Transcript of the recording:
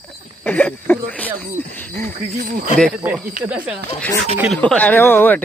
देखो। अरे वो।